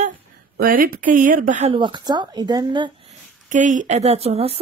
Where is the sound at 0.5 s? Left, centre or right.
Right.